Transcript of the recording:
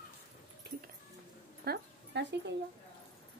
ठीक है, हाँ ऐसे ही कहिए।